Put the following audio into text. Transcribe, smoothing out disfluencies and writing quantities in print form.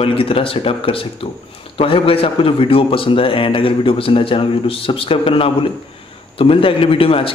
की तरह सेटअप कर सकते हो। तो I hope guys आपको जो वीडियो पसंद आए, एंड अगर वीडियो पसंद आए चैनल को जरूर सब्सक्राइब करना ना भूलें। तो मिलते हैं अगले वीडियो में। आज।